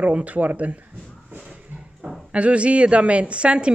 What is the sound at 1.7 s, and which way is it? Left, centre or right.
Dog, right.